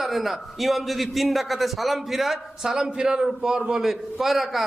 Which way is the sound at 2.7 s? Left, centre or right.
Centre.